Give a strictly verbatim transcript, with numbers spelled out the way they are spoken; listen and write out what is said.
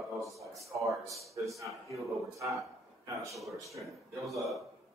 Those like scars that just kind of healed over time, kind of showed her strength. There was a.